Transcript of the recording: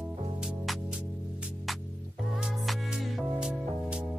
(no speech)